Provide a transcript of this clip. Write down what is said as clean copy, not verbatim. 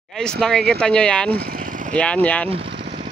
Guys, nakikita nyo yan? Yan, yan.